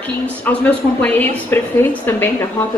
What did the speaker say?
Marquinhos, aos meus companheiros prefeitos também da Rota.